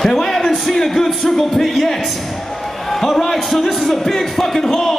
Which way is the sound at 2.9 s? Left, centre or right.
Centre.